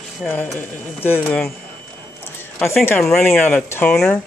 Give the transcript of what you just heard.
Yeah, it did. I think I'm running out of toner.